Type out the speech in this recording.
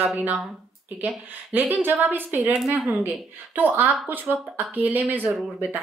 भी ना हो, ठीक है। लेकिन जब आप इस पीरियड में होंगे तो आप कुछ वक्त अकेले में जरूर बिताएं।